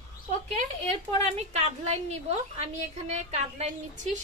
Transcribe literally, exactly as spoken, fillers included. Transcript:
ওকে, এরপর আমি কাঁধ লাইন নিব। আমি এখানে কাঁধ লাইন নিচ্ছি।